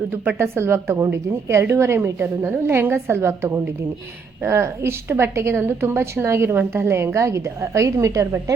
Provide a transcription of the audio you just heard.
ದುಪ್ಪಟ್ಟ ಸಲುವಾಗಿ ತೊಗೊಂಡಿದ್ದೀನಿ. 2.5 ಮೀಟರು ನಾನು ಲೆಹಂಗಾ ಸಲುವಾಗಿ ತೊಗೊಂಡಿದ್ದೀನಿ. ಇಷ್ಟು ಬಟ್ಟೆಗೆ ನಂದು ತುಂಬ ಚೆನ್ನಾಗಿರುವಂತಹ ಲೆಹಂಗಾ ಆಗಿದೆ. 5 ಮೀಟರ್ ಬಟ್ಟೆ.